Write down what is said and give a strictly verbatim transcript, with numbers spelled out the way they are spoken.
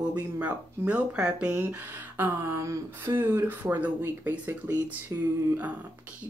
We'll be meal prepping um, food for the week, basically to um, keep.